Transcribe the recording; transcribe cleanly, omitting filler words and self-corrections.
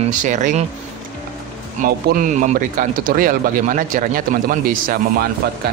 sharing maupun memberikan tutorial bagaimana caranya teman-teman bisa memanfaatkan